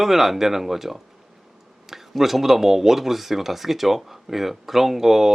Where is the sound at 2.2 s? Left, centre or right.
Centre.